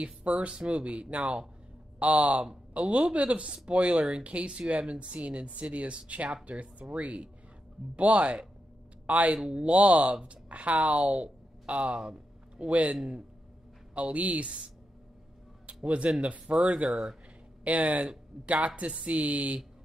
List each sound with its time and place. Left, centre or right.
0.0 s a man's voice: right
13.9 s speech: right
15.6 s a sound: right
16.2 s speech: right
16.9 s speech: centre
17.6 s speech: right